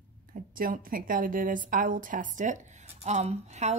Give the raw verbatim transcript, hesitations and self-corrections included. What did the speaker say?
I don't think that it is. I will test it. Um, how